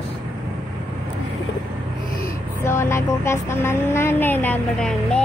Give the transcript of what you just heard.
So, naghugas naman na nila.